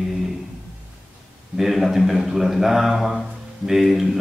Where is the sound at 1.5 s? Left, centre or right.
Centre.